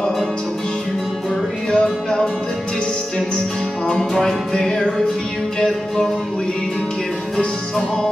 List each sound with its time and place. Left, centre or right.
1.7 s music: centre
4.6 s music: centre